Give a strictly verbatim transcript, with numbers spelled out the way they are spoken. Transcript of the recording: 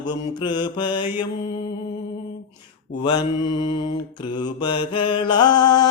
കൃപയും വൻ കൃപകളാ.